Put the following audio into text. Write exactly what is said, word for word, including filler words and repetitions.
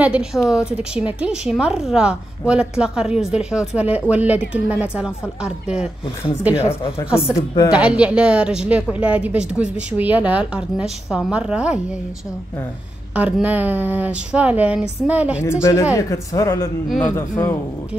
هاد الحوت وداكشي ما كاينش مرة، ولا تلاقى الريوس ديال الحوت ولا ولا ديك الماء مثلا في الأرض ديال الحوت، خاصك تعلي على رجليك وعلى هادي باش تجوز بشوية. لا الأرض ناشفة مرة، هي هي شوف آه. أرض ناشفة لا نسمه لا يعني حتى شي حاجة. البلدية كتسهر على النظافة. و...